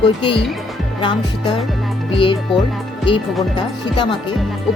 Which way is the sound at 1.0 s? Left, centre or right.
Centre.